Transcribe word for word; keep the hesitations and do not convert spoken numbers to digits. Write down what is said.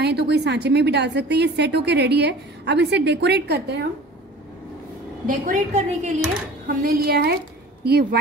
तो कोई सांचे में भी डाल सकते हैं। ये सेट होके रेडी है। अब इसे डेकोरेट करते हैं हम। डेकोरेट करने के लिए हमने लिया है ये।